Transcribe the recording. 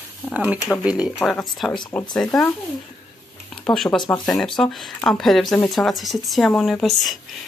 მიკრობილი იყო რაღაც თავის ყუთზე და ბავშვობას მახსენებსო, ამ ფერებზე მეც რაღაც ისეთ სიამოვნებას.